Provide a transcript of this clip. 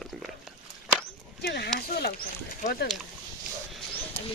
त्यो हाँसो लाग्छ हो त।